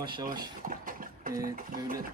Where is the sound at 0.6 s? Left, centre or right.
Right.